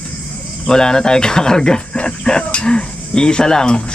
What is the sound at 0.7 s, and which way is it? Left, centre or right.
Speech, centre.